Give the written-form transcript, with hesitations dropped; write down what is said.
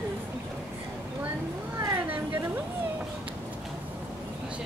One more and I'm gonna win. You should.